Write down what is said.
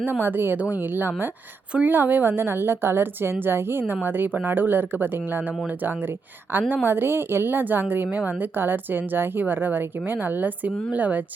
அந்த மாதிரி எதுவும் இல்லாமல் ஃபுல்லாகவே வந்து நல்ல கலர் சேஞ்ச் ஆகி இந்த மாதிரி இப்போ நடுவில் இருக்குது பார்த்தீங்களா அந்த 3 ஜாங்கிரி, அந்த மாதிரி எல்லா ஜாங்கிரியுமே வந்து கலர் சேஞ்ச் ஆகி வர்ற வரைக்குமே நல்லா சிம்மில் வச்சு.